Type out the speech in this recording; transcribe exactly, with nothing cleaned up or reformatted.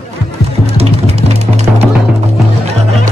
(no speech)